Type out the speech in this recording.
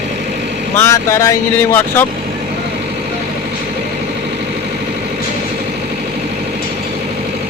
মা তারা engineering workshop.